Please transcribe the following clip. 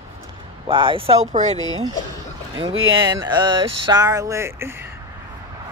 Wow, it's so pretty. And we in Charlotte.